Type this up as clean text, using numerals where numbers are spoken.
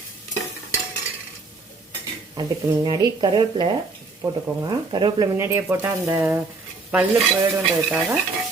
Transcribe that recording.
அதுக்கு முன்னாடி கருவேப்பிலை போட்டுக்கோங்க. கருவேப்பிலை முன்னாடியே போட்டால் அந்த பல்லு போயிடுன்றதுக்காக.